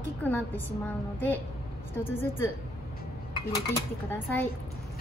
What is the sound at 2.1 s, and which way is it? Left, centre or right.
Speech, centre.